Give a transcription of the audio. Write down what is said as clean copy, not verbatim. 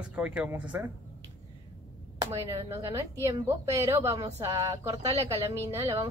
Hoy, ¿qué vamos a hacer? Bueno, nos ganó el tiempo, pero vamos a cortar la calamina, la vamos